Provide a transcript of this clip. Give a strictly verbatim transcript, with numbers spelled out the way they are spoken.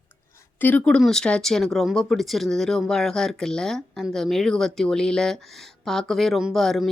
திருக்குடும்பம் statue எனக்கு ரொம்ப பிடிச்சிருந்தது. ரொம்ப அழகாக இருக்குல்ல, அந்த மெழுகுவர்த்தி ஒளியில் பார்க்கவே ரொம்ப அருமை.